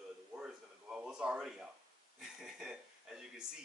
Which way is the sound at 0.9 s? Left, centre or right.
Centre.